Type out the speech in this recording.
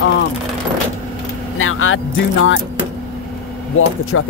Now I do not walk the truck.